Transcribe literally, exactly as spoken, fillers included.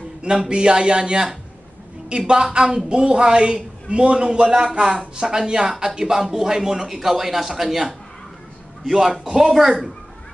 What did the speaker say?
Ng biyaya niya. Iba ang buhay mo nung wala ka sa Kanya at iba ang buhay mo nung ikaw ay nasa Kanya. You are covered.